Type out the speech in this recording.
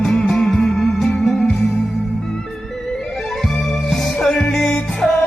천리.